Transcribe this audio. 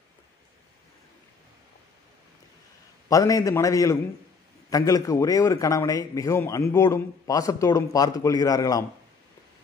15 மனைவிகளும் தங்களுக்கு ஒரே ஒரு கணவனை மிகவும் அன்போடும் பாசத்தோடும் பார்த்து கொள்கிறார்களாம்.